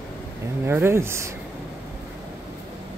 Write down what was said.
And there it is.